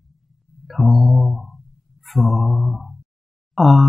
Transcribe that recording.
Tho Phở. A.